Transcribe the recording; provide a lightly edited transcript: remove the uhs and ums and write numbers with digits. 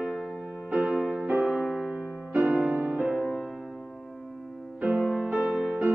(no speech)